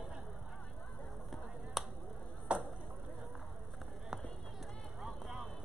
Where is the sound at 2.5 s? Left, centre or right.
Right.